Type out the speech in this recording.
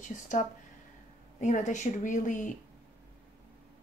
Should stop, they should really.